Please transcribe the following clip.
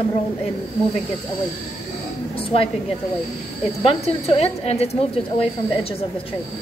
Role in moving it away, swiping it away. It bumped into it and it moved it away from the edges of the tray.